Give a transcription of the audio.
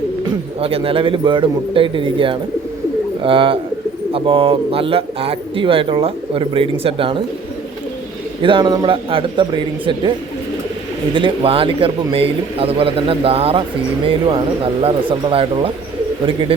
Okay, നിലവിൽ bird മുട്ടയിട്ടിരിക്കുകയാണ്. അപ്പോൾ നല്ല ആക്റ്റീവായിട്ടുള്ള ഒരു ബ്രീഡിങ് സെറ്റാണ്. ഇതാണ് നമ്മുടെ അടുത്ത ബ്രീഡിങ് സെറ്റ്. ഇതിൽ വാലിക്കറുപ്പ് മെയിലും അതുപോലെ തന്നെ ദാറ ഫീമെയിലുമാണ്. നല്ല റിസൾട്ടഡ് ആയിട്ടുള്ള ഒരു കിടിലൻ.